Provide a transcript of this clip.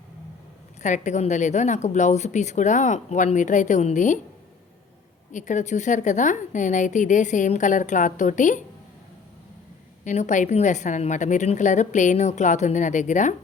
కరెక్ట్గా ఉందో లేదో. నాకు బ్లౌజ్ పీస్ కూడా 1 మీటర్ అయితే ఉంది. ఇక్కడ చూసారు కదా, నేనైతే ఇదే same colour cloth తోటి నేను పైపింగ్ వేస్తాను అనమాట. Maroon colour plain cloth ఉంది నా దగ్గర.